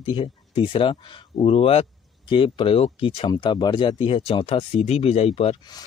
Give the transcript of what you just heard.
है। तीसरा, उर्वरक के प्रयोग की क्षमता बढ़ जाती है। चौथा, सीधी बिजाई पर।